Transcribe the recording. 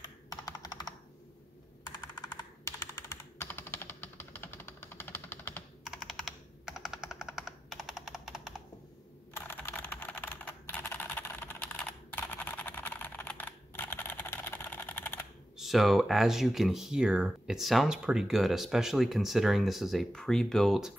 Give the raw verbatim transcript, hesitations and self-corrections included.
So as you can hear, it sounds pretty good, especially considering this is a pre-built